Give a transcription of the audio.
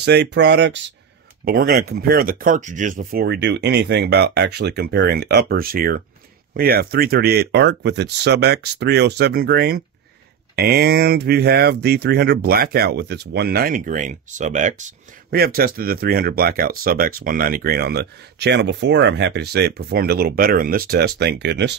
Products, but we're going to compare the cartridges before we do anything about actually comparing the uppers here. We have 338 ARC with its Sub-X 307 grain, and we have the 300 Blackout with its 190 grain Sub-X. We have tested the 300 Blackout Sub-X 190 grain on the channel before. I'm happy to say it performed a little better in this test, thank goodness.